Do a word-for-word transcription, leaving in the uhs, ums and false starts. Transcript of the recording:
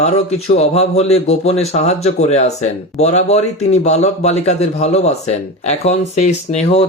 কারো কিছু অভাব হলে গোপনে সাহায্য করে আসেন। বরাবরই তিনি বালক বালিকাদের ভালোবাসেন। এখন সেই স্নেহ।